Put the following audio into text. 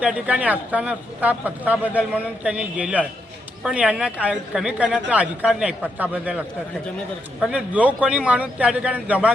त्या ठिकाणी असताना सुद्धा पत्ता बदल म्हणून त्यांनी दिलं, पण यांना काय कमी करण्याचा अधिकार नाही. पत्ता बदल असतात, पण जो कोणी माणूस त्या ठिकाणी जमा.